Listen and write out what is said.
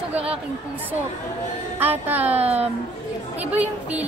Ang aking puso. At iba yung feeling.